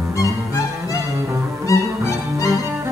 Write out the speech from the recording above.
(no speech)